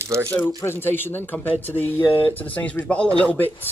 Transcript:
So presentation then, compared to the Sainsbury's bottle, a little bit.